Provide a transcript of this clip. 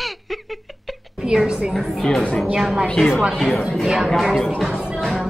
Piercings. Piercing. Yeah, like this one. Here. Yeah, piercings.